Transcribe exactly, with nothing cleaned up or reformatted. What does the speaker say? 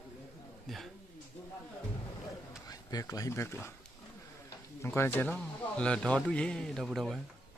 เนี่ย เบกละเบกละ มันก็จะละละดอดูเย่ดาวดาว。